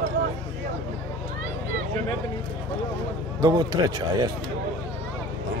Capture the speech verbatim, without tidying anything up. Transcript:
Dobro, treća, jeste.